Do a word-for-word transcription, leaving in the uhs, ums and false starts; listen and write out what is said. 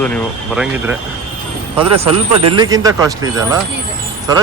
ನೀವು ಬರಂಗಿದ್ರೆ. ಆದರೆ ಸ್ವಲ್ಪ ಡೆಲ್ಲಿಗಿಂತ ಕಾಸ್ಟ್ಲಿ ಇದೆ ಅಲ್ಲ? ಸರ.